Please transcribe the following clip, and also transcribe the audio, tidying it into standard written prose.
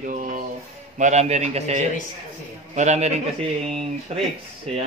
Marami rin kasi tricks.